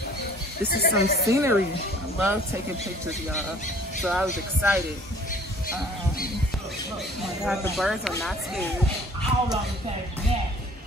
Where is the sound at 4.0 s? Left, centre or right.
Centre.